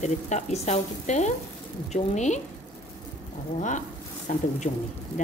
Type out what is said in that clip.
Kita letak pisau kita ujung ni, bawa sampai ujung ni.